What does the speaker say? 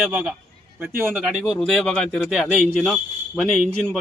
ಭಾಗ, ಪ್ರತಿಯೊಂದು ಗಾಡಿಗೂ ಹೃದಯ ಭಾಗ ಅಂತ ಇರುತ್ತೆ, ಅದೇ ಇಂಜಿನು. ಬನ್ನಿ, ಇಂಜಿನ್.